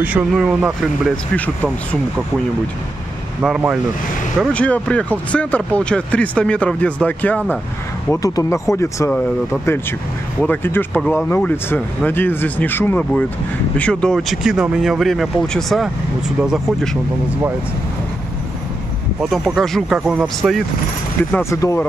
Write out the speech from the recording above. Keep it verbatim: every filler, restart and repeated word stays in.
Еще ну его нахрен, блядь, спишут там сумму какую-нибудь нормальную. Короче, я приехал в центр, получается, триста метров здесь до океана. Вот тут он находится, этот отельчик. Вот так идешь по главной улице. Надеюсь, здесь не шумно будет. Еще до чекина у меня время полчаса. Вот сюда заходишь, он там называется. Потом покажу, как он обстоит. пятнадцать долларов.